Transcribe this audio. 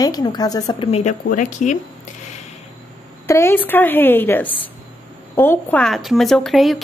Que no caso é essa primeira cor aqui. 3 carreiras ou 4, mas eu creio.